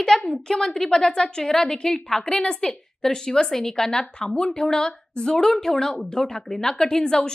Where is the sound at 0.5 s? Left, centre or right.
Centre.